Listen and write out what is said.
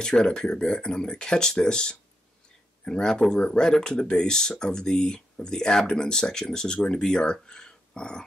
Thread up here a bit, and I'm going to catch this and wrap over it right up to the base of the abdomen section. This is going to be our